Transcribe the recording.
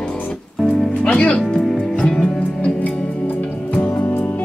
Lanjut.